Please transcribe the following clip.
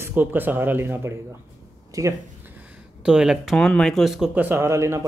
Scope का सहारा लेना पड़ेगा। ठीक है, तो इलेक्ट्रॉन माइक्रोस्कोप का सहारा लेना।